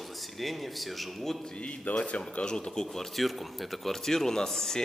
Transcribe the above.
Заселение, все живут. И давайте я вам покажу такую квартирку. Эта квартира у нас.